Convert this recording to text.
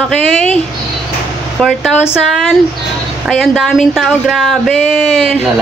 Okay? 4,000. Ay, ang daming tao. Grabe.